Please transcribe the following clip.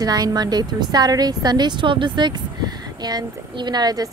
To 9 Monday through Saturday, Sundays 12 to 6, and even at a distance.